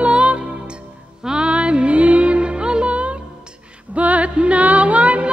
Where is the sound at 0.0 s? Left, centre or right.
Right.